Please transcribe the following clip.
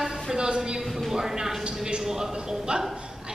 For those of you who are not into the visual of the whole book, I